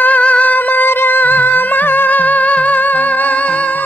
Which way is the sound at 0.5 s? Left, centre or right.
Left.